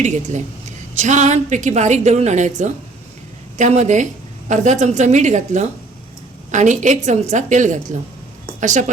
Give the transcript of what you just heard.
घेतलं आहे. छानपैकी बारीक दळून आणायचं. त्यामध्ये अर्धा चमचा मीठ घातलं आणि 1 चमचा तेल घातलं. अशा.